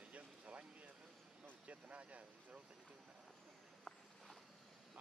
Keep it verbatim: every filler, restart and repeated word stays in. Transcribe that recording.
យើងស្រឡាញ់វាទៅក្នុងចេតនាចារកតែគ្រឿងណា។